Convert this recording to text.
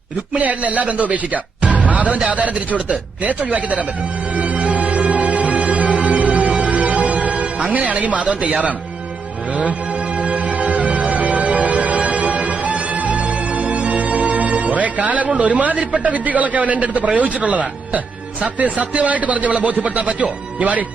രുക്മിണിയായിട്ടുള്ള എല്ലാ ബന്ധവും ഉപേക്ഷിക്കാം. മാധവന്റെ ആധാരം തിരിച്ചു കൊടുത്ത് കേസ് ഒഴിവാക്കി തരാൻ പറ്റും. അങ്ങനെയാണെങ്കിൽ മാധവൻ തയ്യാറാണ്. കുറെ കാലം കൊണ്ട് ഒരുമാതിരിപ്പെട്ട വിദ്യകളൊക്കെ അവൻ എന്റെ അടുത്ത് പ്രയോഗിച്ചിട്ടുള്ളതാ. സത്യം സത്യമായിട്ട് പറഞ്ഞവളെ ബോധ്യപ്പെടുത്താൻ പറ്റുമോ? നീ വാടി.